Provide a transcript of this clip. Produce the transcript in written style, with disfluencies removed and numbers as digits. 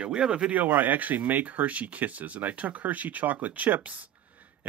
We have a video where I actually make Hershey Kisses, and I took Hershey chocolate chips and